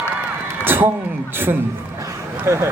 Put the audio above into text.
청춘.